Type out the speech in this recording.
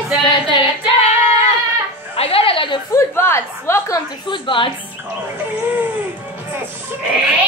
Da, da, da, da. I gotta go to Foodbots. Welcome to Foodbots.